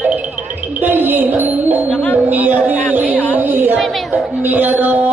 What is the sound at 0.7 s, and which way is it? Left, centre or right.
Music, right.